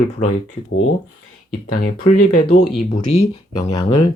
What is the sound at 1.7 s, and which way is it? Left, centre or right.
Speech, left.